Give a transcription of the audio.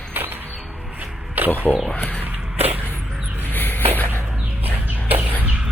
โอ้โห